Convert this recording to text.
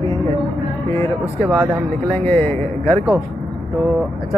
पियेंगे, फिर उसके बाद हम निकलेंगे घर को। तो अच्छा।